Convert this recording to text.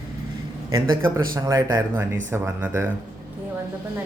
എന്തൊക്കെ പ്രശ്നങ്ങളായിട്ടായിരുന്നു അനീസ വന്നത്? വന്നപ്പോൾ.